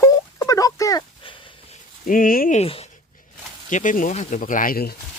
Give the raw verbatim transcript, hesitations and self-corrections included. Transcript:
ก็มาดกแท้ อืม เก็บไปหมดแต่บักหลายถึง